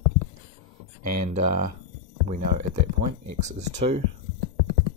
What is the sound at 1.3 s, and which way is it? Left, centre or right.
Speech, right.